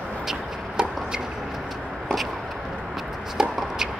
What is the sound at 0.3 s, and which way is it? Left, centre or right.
Chopping, centre.